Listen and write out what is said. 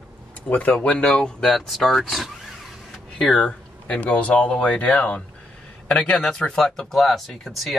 With a window that starts here and goes all the way down. And again, that's reflective glass, so you can see